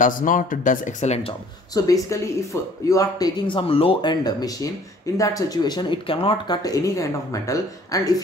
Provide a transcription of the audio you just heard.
Does not does excellent job. So basically, if you are taking some low end machine, in that situation it cannot cut any kind of metal, and if